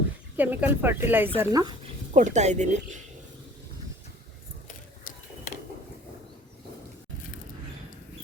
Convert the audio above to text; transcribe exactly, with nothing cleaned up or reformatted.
Chemical ಫರ್ಟಿಲೈಸರ್ನ ಕೊಡ್ತಾಯಿದ್ದೀನಿ.